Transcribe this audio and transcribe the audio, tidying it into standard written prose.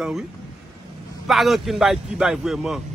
Wi. Pa gen okenn bagay ki bay vrèman.